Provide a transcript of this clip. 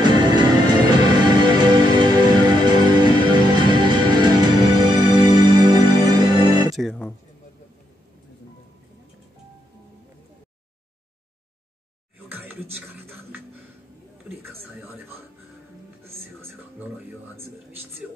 बच गया हाँ। を変える力だ。リカさえあればせかせか呪いを集める必要。